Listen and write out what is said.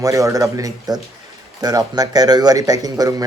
सोमवारी ऑर्डर आपले निघतात. तर आपणाक काय रविवारी पॅकिंग करूक.